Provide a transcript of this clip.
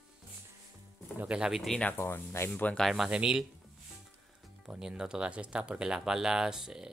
Lo que es la vitrina con... Ahí me pueden caer más de 1000. Poniendo todas estas, porque las baldas...